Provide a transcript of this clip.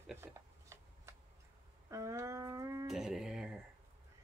Dead air.